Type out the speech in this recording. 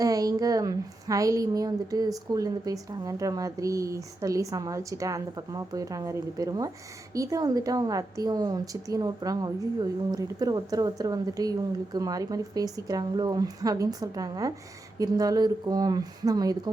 இங்கே அயலியுமே வந்துட்டு ஸ்கூல்லேருந்து பேசுகிறாங்கன்ற மாதிரி சொல்லி சமாளிச்சுட்டு அந்த பக்கமாக போயிடுறாங்க ரெண்டு பேரும். இதை வந்துட்டு அவங்க அத்தையும் சித்தியும் நோட் பண்ணுறாங்க. ஐயோ, இவங்க ரெண்டு பேரும் ஒருத்தர் ஒருத்தர் வந்துட்டு இவங்களுக்கு மாறி மாறி பேசிக்கிறாங்களோ அப்படின்னு சொல்கிறாங்க. இருந்தாலும் இருக்கும், நம்ம எதுக்கும்.